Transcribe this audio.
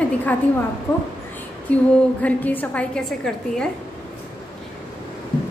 मैं दिखाती हूँ आपको कि वो घर की सफाई कैसे करती है।